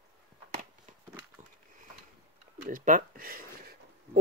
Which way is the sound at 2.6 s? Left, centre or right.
Right.